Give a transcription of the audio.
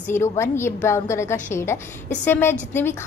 01, ये brown colour का shade है। इससे मैं जितने भी